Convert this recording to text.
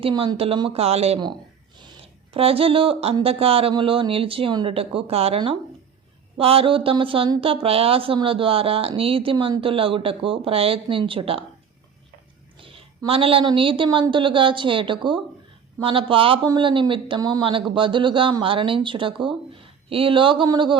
నీతిమంతులము కాలేము. ప్రజలు అంధకారములో నిలిచి ఉండుటకు కారణం వారు తమ సొంత ప్రయాసముల ద్వారా నీతిమంతులగుటకు ప్రయత్నించుట. మనలను నీతిమంతులుగా చేయుటకు, మన పాపముల నిమిత్తము మనకు బదులుగా మరణించుటకు ఈ లోకమునకు.